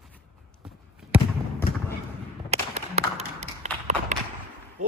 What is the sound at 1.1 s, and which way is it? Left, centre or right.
Basketball bounce, centre.